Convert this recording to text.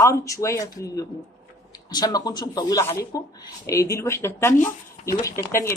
عارض شوية في عشان ما اكونش مطولة عليكم. دي الوحدة الثانية. الوحدة الثانية.